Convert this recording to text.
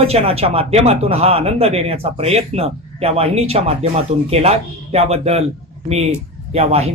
प्रवचनाच्या माध्यमातून हा आनंद देण्याचा प्रयत्न या वाहिनीच्या माध्यमातून केला. त्याबद्दल मी या वाहिनी.